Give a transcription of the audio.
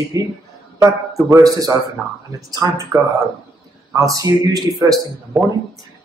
But the worst is over now and it's time to go home. I'll see you usually first thing in the morning.